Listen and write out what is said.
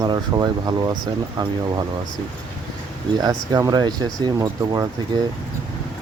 আপনারা সবাই ভালো আছেন, আমিও ভালো আছি। আজকে আমরা এসেছি মধ্যপাড়া থেকে।